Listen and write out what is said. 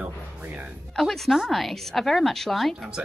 Brand. Oh, it's nice. I very much like.